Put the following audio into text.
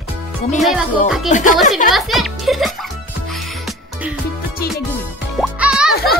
ご迷惑をかけるかもしれません。フィットチーネグミみたいな。ああ、そう。